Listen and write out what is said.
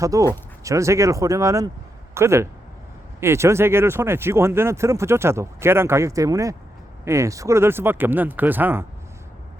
전 세계를 호령하는 그들, 전 세계를 손에 쥐고 흔드는 트럼프조차도 계란 가격 때문에 수그러들 수밖에 없는 그 상황.